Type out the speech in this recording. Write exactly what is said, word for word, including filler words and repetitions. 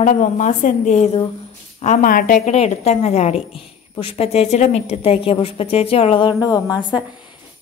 നമ്മുടെ ബൊമ്മാസ് എന്ത് ചെയ്തു? ആ മാട്ടേക്കട എടുത്തങ്ങ് ചാടി പുഷ്പച്ചേച്ചിയുടെ മുറ്റത്തേക്ക്. പുഷ്പച്ചേച്ചി ഉള്ളതുകൊണ്ട് ബൊമ്മാസ്.